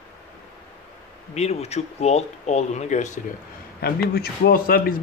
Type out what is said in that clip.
1,5 volt olduğunu gösteriyor. Yani 1,5 voltsa biz